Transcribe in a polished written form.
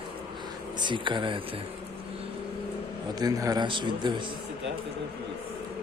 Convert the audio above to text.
Ці карети. Один гараж віддивись. Сідати на віз.